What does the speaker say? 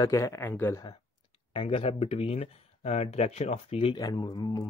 क्या है? एंगल है, एंगल है between direction of field and.